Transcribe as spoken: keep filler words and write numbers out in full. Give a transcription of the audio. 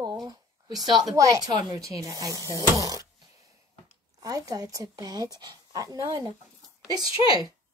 We start the Wait. Bedtime routine at eight thirty. I go to bed at nine o'clock. It's true.